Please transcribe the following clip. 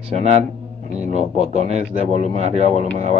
Accionar y los botones de volumen arriba, volumen abajo.